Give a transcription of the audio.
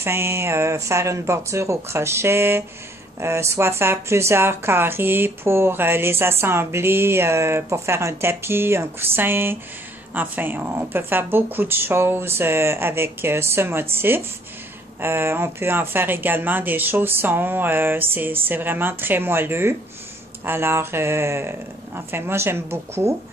Enfin, faire une bordure au crochet, soit faire plusieurs carrés pour les assembler, pour faire un tapis, un coussin. Enfin, on peut faire beaucoup de choses avec ce motif. On peut en faire également des chaussons. C'est vraiment très moelleux. Alors, enfin, moi, j'aime beaucoup.